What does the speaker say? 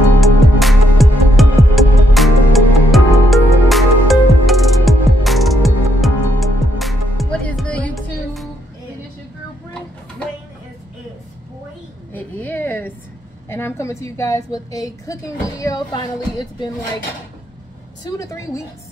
What is good, YouTube? It is your girl, Brent. Rain is in spring. It is. And I'm coming to you guys with a cooking video. Finally, it's been like 2 to 3 weeks.